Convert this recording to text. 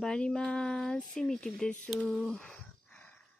बारीमा सिमी टिप्दैछु।